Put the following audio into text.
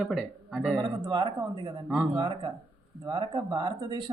అంటే మనకు ద్వారక ఉంది కదండి, ద్వారక భారతదేశం.